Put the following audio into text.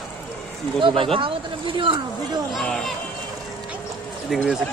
গরু বাজার। আর এদিকে রয়েছে।